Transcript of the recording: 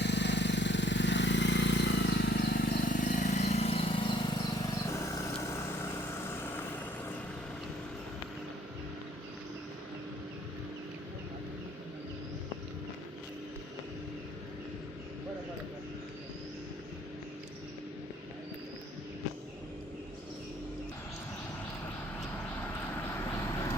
(no speech)